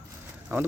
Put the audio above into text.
আমাদের।